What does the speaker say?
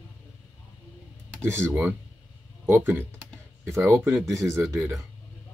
This is one. Open it. If I open it, this is the data.